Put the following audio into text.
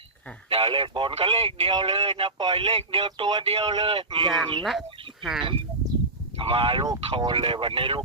ค่ะ เดี๋ยวเลขบนก็เลขเดียวเลยนะปล่อยเลขเดียวตัวเดียวเลย อย่างละหาง มาลูกโทนเลยวันนี้ลูก